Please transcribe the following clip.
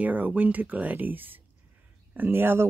Here are winter gladdies, and the other